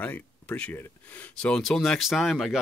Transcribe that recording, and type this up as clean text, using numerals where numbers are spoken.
Right? Appreciate it. So until next time, I got.